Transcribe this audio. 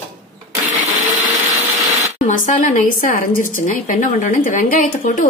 மசாலா நைஸா அரைஞ்சிருச்சுங்க. இப்ப என்ன பண்றோம்னா இந்த வெங்காயத்தை போட்டு